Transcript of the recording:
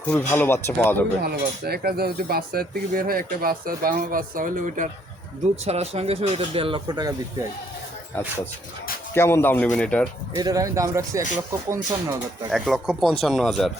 খুবই ভালো বাচ্চা পাওয়া যাবে। খুবই ভালো বাচ্চা। একটা যদি বাচ্চার থেকে বের হয়, একটা বাচ্চা বামা বাচ্চা হলে ওইটার দুধ ছাড়ার সঙ্গে সঙ্গে ওইটা 1.5 লক্ষ টাকা বিক্রি হয়। আচ্ছা আচ্ছা, কেমন দাম নেবেন এটার? এটার আমি দাম রাখছি 1,55,000 টাকা। 1,55,000।